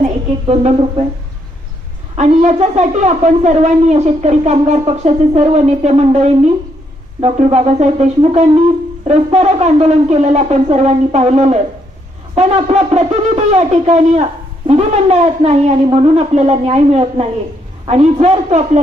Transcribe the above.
एक एक दोन दोन रुपये. आणि याच्यासाठी आपण सर्वांनी, या शेतकरी कामगार पक्षाचे सर्व नेते मंडळींनी, डॉक्टर बाबासाहेब देशमुखांनी रस्ता रोको आंदोलन केलेलं आपण सर्वांनी पाहिलेलं आहे. पण आपला प्रतिनिधी या ठिकाणी विधिमंडळात नाही आणि म्हणून आपल्याला न्याय मिळत नाही. आणि जर तो आपल्याला